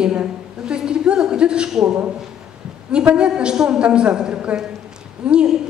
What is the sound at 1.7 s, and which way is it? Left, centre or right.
A man's voice, centre.